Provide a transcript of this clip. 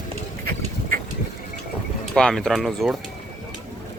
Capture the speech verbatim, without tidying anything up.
पहा मित्रांनो जोड.